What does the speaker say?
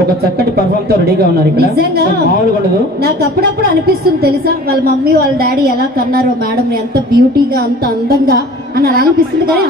ఒక చక్కటి పర్ఫామ్ తో రెడీగా ఉన్నారు ఇక్కడ. నిజంగా మామూలుగా ఉండదు. నాకు అప్పుడప్పుడు అనిపిస్తుంది తెలుసా, వాళ్ళ మమ్మీ వాళ్ళ డాడీ ఎలా కన్నారో మేడం, ఎంత బ్యూటీగా అంత అందంగా అని అలా అనిపిస్తుంది. కానీ.